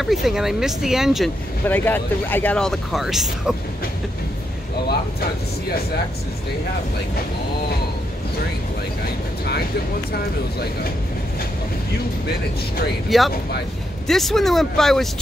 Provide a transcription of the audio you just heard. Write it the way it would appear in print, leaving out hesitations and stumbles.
Everything, and I missed the engine, but I got all the cars. So. A lot of times the CSXs, they have like long trains. Like I timed it one time, it was like a few minutes straight. Yep. This one that went by was